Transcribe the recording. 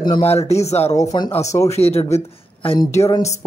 Abnormalities are often associated with endurance.